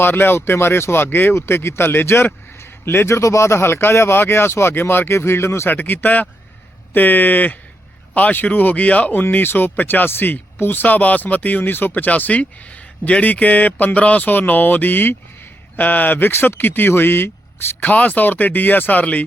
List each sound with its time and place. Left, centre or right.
0.0 s speech: left